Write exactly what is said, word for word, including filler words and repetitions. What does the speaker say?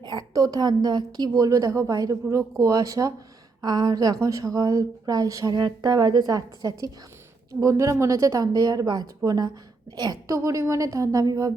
এত ঠান্ডা কি বলবো, দেখো বাইরে পুরো কুয়াশা। আর এখন সকাল প্রায় সাড়ে আটটা বাজে, যাচ্ছি যাচ্ছি বন্ধুরা, মনে হচ্ছে ঠান্ডায় আর বাঁচবো না, এত পরিমাণে ঠান্ডা। আমি ভাব।